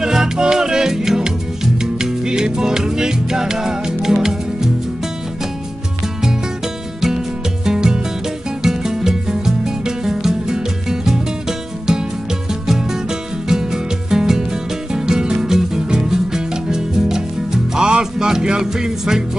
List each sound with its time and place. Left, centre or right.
0.0 s music: centre
7.6 s music: centre